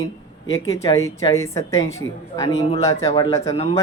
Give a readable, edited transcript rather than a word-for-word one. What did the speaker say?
41 40 87 आणि मुलाच्या वडिलाचा नंबर.